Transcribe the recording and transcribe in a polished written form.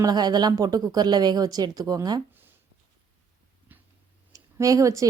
மிளகாய் இதெல்லாம் போட்டு குக்கரில் வேக வச்சு எடுத்துக்கோங்க. வேக வச்சு.